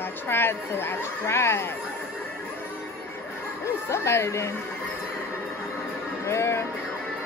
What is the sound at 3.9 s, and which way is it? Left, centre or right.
Speech, left.